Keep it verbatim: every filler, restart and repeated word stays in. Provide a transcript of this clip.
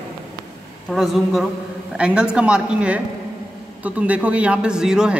थोड़ा जूम करो, एंगल्स का मार्किंग है तो तुम देखोगे यहाँ पे ज़ीरो है।